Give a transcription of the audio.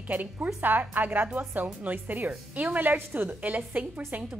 Querem cursar a graduação no exterior. E o melhor de tudo, ele é 100%